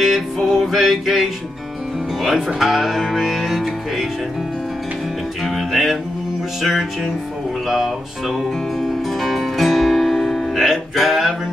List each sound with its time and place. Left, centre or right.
0.0 s music: centre
2.2 s speech: centre
5.4 s music: centre
6.6 s speech: centre
7.6 s music: centre